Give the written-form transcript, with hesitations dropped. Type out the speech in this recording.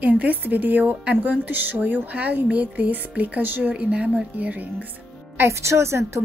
In this video, I'm going to show you how I made these Plicajour enamel earrings. I've chosen to